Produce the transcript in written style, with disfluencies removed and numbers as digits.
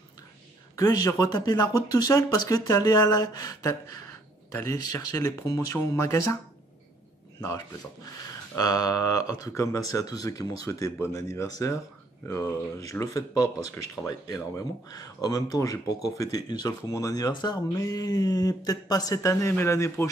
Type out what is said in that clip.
Que j'ai retapé la route tout seul parce que t'es allé chercher les promotions au magasin. Non, je plaisante. En tout cas, merci à tous ceux qui m'ont souhaité bon anniversaire. Je le fête pas parce que je travaille énormément. En même temps, j'ai pas encore fêté une seule fois mon anniversaire, mais peut-être pas cette année, mais l'année prochaine.